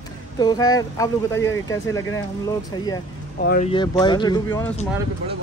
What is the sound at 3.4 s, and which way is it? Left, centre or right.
Speech, left.